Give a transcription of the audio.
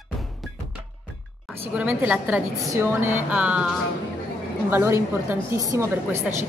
Sicuramente la tradizione ha un valore importantissimo per questa città.